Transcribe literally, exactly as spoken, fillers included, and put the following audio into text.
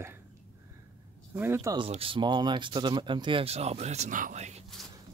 I mean, it does look small next to the M T X L, but it's not like